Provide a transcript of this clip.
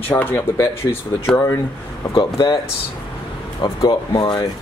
Charging up the batteries for the drone. I've got that. I've got my